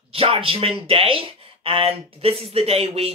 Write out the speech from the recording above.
Judgment Day, and this is the day where